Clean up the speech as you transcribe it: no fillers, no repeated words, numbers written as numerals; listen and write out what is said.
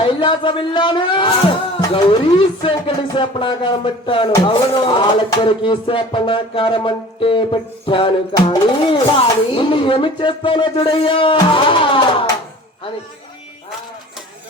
కైలాస వెళ్ళాను, గౌరీ శంకరుడికి శాపనాకారం పెట్టాను. అవును. వాళ్ళిద్దరికి శాపనాకారం అంటే పెట్టాను, కానీ నిన్ను ఏమి చేస్తానో చూడయ్యా అని.